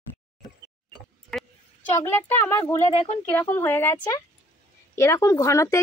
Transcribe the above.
চকলেটটা আমার গুলে দেখুন কিরকম হয়ে গেছে। এরকম ঘনত্বে।